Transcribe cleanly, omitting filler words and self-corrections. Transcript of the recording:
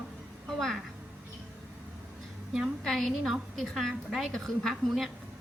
เพราะว่ายำไก่นี่เนาะ ตี้ขาดบ่ได้ก็คือผักหมู่เนี่ย